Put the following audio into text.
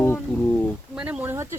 পুরো মানে মনে হচ্ছে।